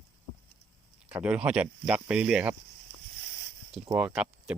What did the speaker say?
ครับเดี๋ยวเราจะดักไปเรื่อยๆครับ จนกว่ากลับจะ